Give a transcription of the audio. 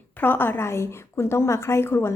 เพราะอะไรคุณต้องมาใคร่ครวญ